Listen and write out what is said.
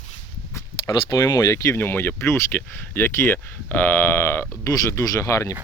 Розповімо, які в ньому є плюшки, які дуже-дуже гарні.